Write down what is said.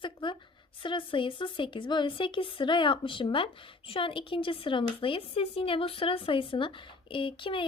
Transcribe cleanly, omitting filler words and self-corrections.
Sıklı sıra sayısı 8. Böyle 8 sıra yapmışım ben. Şu an ikinci sıramızdayız. Siz yine bu sıra sayısını kime